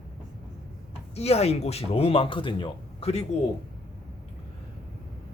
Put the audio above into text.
이하인 곳이 너무 많거든요. 그리고